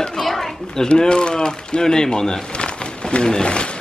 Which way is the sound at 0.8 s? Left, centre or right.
Left.